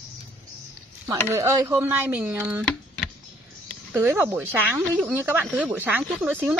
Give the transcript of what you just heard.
Mọi người ơi, hôm nay mình tưới vào buổi sáng, ví dụ như các bạn tưới buổi sáng chút nữa xíu.